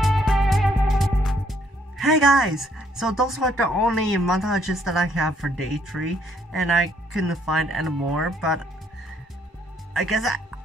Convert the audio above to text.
Hey guys! So those were the only montages that I have for day 3, and I couldn't find any more, but I guess.